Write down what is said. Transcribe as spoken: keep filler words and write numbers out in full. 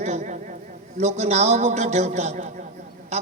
लोक नावं बोटं ठेवतात.